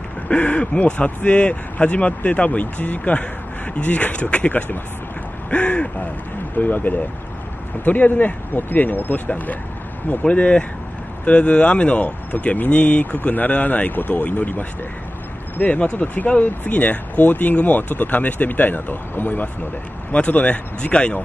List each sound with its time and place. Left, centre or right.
0.3 s speech: left
10.2 s speech: left
20.1 s speech: left